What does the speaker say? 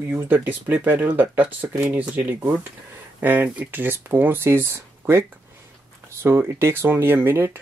Use the display panel, the touch screen is really good and its response is quick. So it takes only a minute.